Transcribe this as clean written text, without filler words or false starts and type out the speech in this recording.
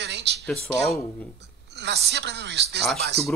Pessoal Nasci aprendendo isso desde a base. acha que o grupo.